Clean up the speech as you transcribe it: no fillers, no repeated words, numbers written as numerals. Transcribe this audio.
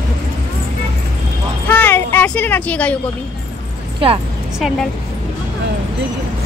हाँ, ऐसे लेना चाहिए गायों को भी। क्या? सैंडल।